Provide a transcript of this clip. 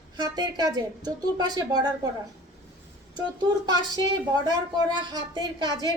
হাতের কাজের চতুর্পাশে বর্ডার করা, চতুর্পাশে বর্ডার করা হাতের কাজের।